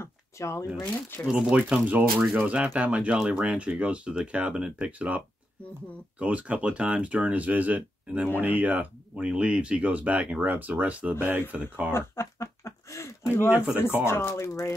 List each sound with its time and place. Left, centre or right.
0.0 s shuffling cards: left
1.2 s speech: centre
11.9 s chicken: left
14.0 s speech: left